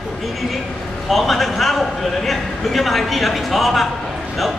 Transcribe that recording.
นี่ท้องมาตั้ง5-6 เดือนแล้วเนี่ยเพิ่งจะมาให้พี่รับผิดชอบอะแล้ว